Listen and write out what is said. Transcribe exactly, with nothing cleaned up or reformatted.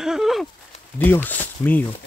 Dios mío.